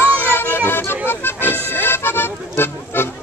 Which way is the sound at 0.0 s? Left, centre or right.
Left.